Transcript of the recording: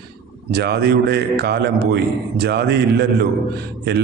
ജാതിയുടെ കാലം പോയി, ജാതിയില്ലല്ലോ.